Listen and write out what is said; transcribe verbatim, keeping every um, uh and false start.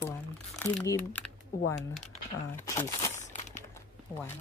One. You give one uh, cheese. One.